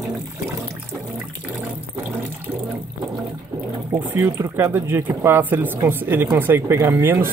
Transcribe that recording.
O filtro, cada dia que passa, ele consegue pegar menos